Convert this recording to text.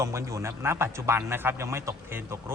มกันอยู่นะณปัจจุบันนะครับยังไม่ตกเทรนตกรุ่น